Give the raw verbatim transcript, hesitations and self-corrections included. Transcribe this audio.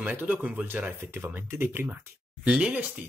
Metodo coinvolgerà effettivamente dei primati. Lilo e Stitch.